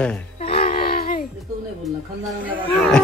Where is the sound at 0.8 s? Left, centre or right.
Left.